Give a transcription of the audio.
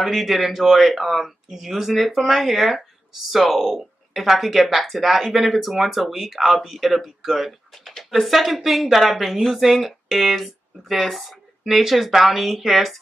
I really did enjoy using it for my hair. So if I could get back to that, even if it's once a week, it'll be good. The second thing that I've been using is this Nature's Bounty Hair.